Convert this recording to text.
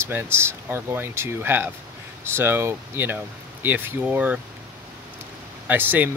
Are going to have. So, you know, if you're, I say